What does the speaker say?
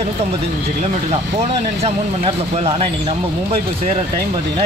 155 kilometre தான். போகணும்னு நினச்சா 3 மணி நேரத்தில் போயிடலாம். ஆனால் இன்றைக்கி நம்ம மும்பை போய் சேர்கிற டைம் பார்த்தீங்கன்னா.